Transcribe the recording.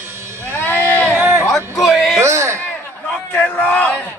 かっこいい。ロッケンロー。